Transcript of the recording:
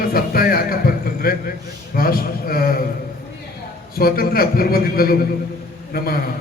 ಸಪ್ತಾಹ ಯಾಕಪ್ಪ ಅಂತಂದ್ರೆ, ಸ್ವಾತಂತ್ರ್ಯ ಪೂರ್ವದಿಂದಲೂ ನಮ್ಮ.